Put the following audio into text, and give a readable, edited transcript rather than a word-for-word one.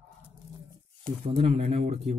இப்போ வந்து நம்ம லெனோவோட கீபோர்டு.